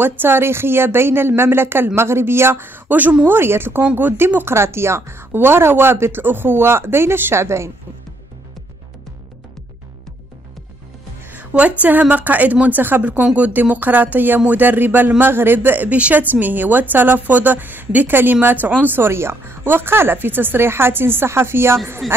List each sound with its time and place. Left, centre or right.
0.2 s speech: right
3.3 s speech: right
11.2 s music: right
11.8 s a man's voice: right
22.0 s a man's voice: centre